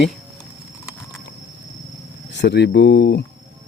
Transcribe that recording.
1000.